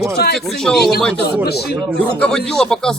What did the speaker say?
Чтоб тебе кричала: «Ломайте забор». И руководила, показывала.